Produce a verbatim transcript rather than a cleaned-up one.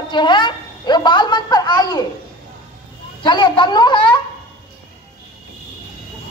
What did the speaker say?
बच्चे हैं, ये बाल मंच पर आइए। चलिए, तन्नू है।